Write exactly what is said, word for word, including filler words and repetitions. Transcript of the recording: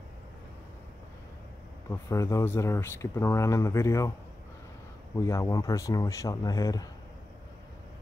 But for those that are skipping around in the video, we got one person who was shot in the head.